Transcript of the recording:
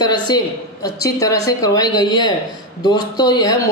अच्छी तरह से करवाई गई है। दोस्तों, यह।